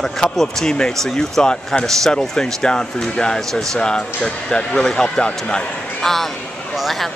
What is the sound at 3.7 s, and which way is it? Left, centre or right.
Speech, centre.